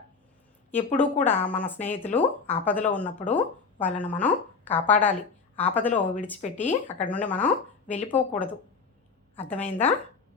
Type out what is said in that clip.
ఎప్పుడూ కూడా మన స్నేహితులు ఆపదలో ఉన్నప్పుడు వాళ్ళను మనం కాపాడాలి. ఆపదలో విడిచిపెట్టి అక్కడి నుండి మనం వెళ్ళిపోకూడదు. అర్థమైందా?